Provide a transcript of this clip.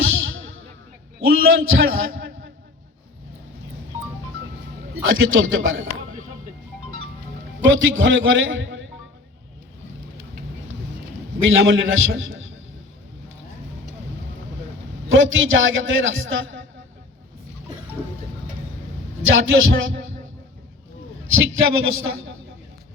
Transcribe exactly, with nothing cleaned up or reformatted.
উন্নয়ন ছাড়া আজকে চলতে পারে না। প্রতি ঘরে ঘরে বিনামূল্যে রেশন, প্রতি জায়গাতে রাস্তা, জাতীয় সড়ক, শিক্ষা ব্যবস্থা।